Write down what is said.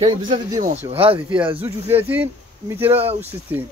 كاين بزاف dimensions، هذه فيها 32 متر و60.